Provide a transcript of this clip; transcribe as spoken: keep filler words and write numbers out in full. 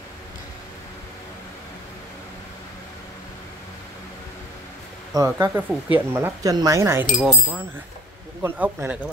Ở các cái phụ kiện mà lắp chân máy này thì gồm có những con ốc này này các bạn.